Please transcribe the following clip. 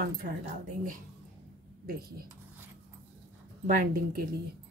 Cornflour डाल देंगे, देखिए बाइंडिंग के लिए।